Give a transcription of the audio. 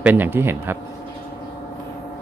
เป็นอย่างที่เห็นครับ